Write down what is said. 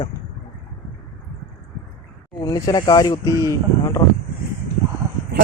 ഉണ്ണിച്ചനെ കാരി കുത്തി. ആണ്ട്രാ.